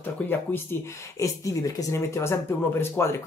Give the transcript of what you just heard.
Tra quegli acquisti estivi, perché se ne metteva sempre uno per squadra.